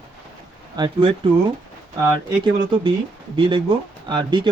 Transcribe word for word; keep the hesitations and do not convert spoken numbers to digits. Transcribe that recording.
আর two এর two, আর এ কে বলতো B, B লিখবো, আর বি কে।